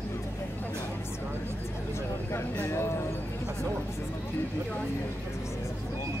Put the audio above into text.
Tätig, die.